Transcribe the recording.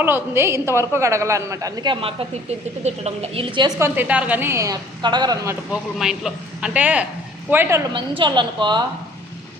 అవుతుంది, ఇంతవరకు కడగాలన్నమాట. అందుకే మా అక్క తిట్టి తిట్టి తిట్టడం, వీళ్ళు చేసుకొని తింటారు కానీ కడగరు అనమాట బోకులు మా ఇంట్లో. అంటే కువైట్ వాళ్ళు మంచి వాళ్ళు అనుకో.